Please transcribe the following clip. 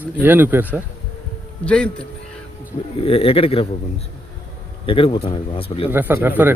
ఏనుగు పేరు సార్? జయంతి అండి. ఎక్కడికి రెఫర్, ఎక్కడికి పోతున్నారు హాస్పిటల్? రెఫర్.